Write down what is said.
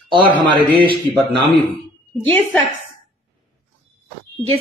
और हमारे देश की बदनामी हुई। ये शख्स।